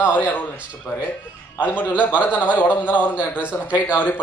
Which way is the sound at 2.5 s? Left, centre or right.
Left.